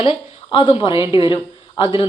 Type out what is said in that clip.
അതും പറയേണ്ടി വരും. അതിന്.